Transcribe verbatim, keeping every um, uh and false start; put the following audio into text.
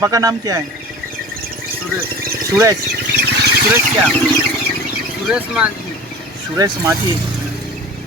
का नाम क्या है? सुरेश। सुरेश। सुरेश क्या? सुरेश माझी। सुरेश माझी।